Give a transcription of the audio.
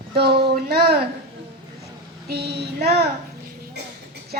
2, 3.